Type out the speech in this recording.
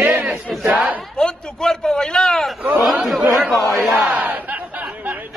Escuchar? Pon tu cuerpo a bailar. Pon tu cuerpo a bailar.